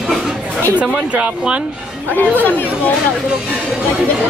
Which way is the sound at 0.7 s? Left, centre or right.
Right.